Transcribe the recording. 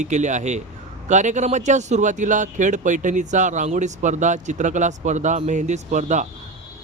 केले आहे. कार्यक्रमाच्या सुरुवातीला खेळ पैठणीचा रांगोळी स्पर्धा, चित्रकला स्पर्धा, मेहंदी स्पर्धा.